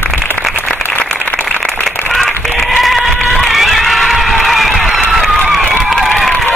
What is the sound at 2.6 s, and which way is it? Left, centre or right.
Cat, centre.